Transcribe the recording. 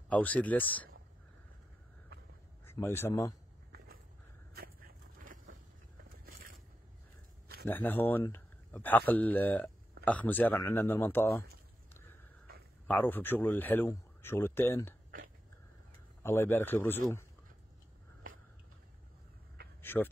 أو seedless ما يسمى. نحن هون بحقل أخ مزارع من عندنا من المنطقة، معروف بشغله الحلو، شغله التقن، الله يبارك له برزقه. شوف.